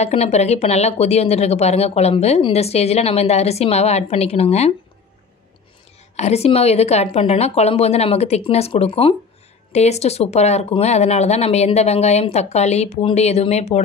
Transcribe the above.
கலக்கின பிறகு இப்போ நல்லா கொதி வந்துட்டுருக்கு பாருங்கள் குழம்பு. இந்த ஸ்டேஜில் நம்ம இந்த அரிசி மாவை ஆட் பண்ணிக்கணுங்க. அரிசி மாவு எதுக்கு ஆட் பண்ணுறோன்னா குழம்பு வந்து நமக்கு திக்னஸ் கொடுக்கும், டேஸ்ட்டு சூப்பராக இருக்குங்க. அதனால தான் நம்ம எந்த வெங்காயம், தக்காளி, பூண்டு எதுவுமே போட.